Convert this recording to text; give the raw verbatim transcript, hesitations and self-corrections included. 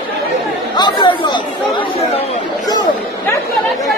Let's go, let's go.